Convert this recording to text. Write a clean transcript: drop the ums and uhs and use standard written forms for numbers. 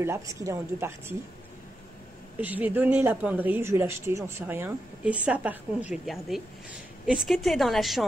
Là, parce qu'il est en deux parties. Je vais donner la penderie, je vais l'acheter, j'en sais rien. Et ça, par contre, je vais le garder. Et ce qui était dans la chambre,